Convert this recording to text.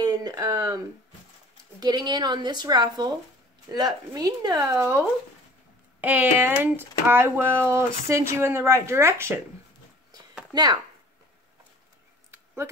In getting in on this raffle, let me know, and I will send you in the right direction. Now, look